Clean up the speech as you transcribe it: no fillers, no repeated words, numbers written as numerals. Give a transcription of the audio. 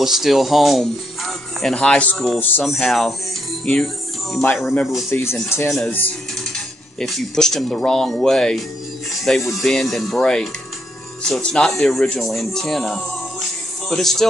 Was still home in high school, somehow, you might remember with these antennas, if you pushed them the wrong way, they would bend and break. So it's not the original antenna, but it's still